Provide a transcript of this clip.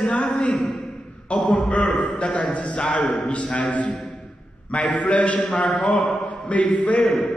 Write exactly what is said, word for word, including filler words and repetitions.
Nothing upon earth that I desire besides you. My flesh and my heart may fail.